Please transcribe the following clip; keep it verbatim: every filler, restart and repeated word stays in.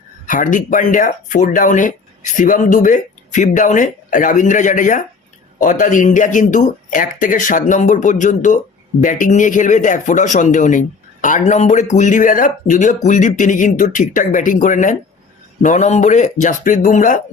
Hardik Pandya fourth ডাউনে, Shivam Dubey fifth ডাউনে, রবীন্দ্র জাডেজা। অর্থাৎ ইন্ডিয়া কিন্তু এক থেকে সাত নম্বর পর্যন্ত ব্যাটিং নিয়ে খেলবে, তো এক ফোঁটাও সন্দেহ নেই। আট নম্বরে কুলদীপ যাদব, যদিও কুলদীপ তিনি কিন্তু ঠিকঠাক ব্যাটিং করে নেন। ন নম্বরে জাসপ্রীত বুমরা।